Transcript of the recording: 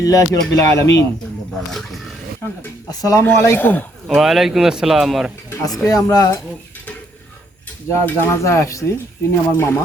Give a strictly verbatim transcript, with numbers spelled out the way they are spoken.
আলহামদুলিল্লাহি রাব্বিল আলামিন। আসসালামু আলাইকুম। ওয়ালাইকুম আসসালাম। আজকে আমরা যার জানাজায় আসছি তিনি আমার মামা।